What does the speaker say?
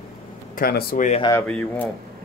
Kind of sway it however you want.